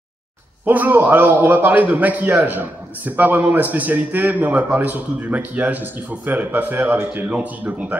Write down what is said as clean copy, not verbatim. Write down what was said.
Bonjour, alors on va parler de maquillage. C'est pas vraiment ma spécialité, mais on va parler surtout du maquillage et ce qu'il faut faire et pas faire avec les lentilles de contact.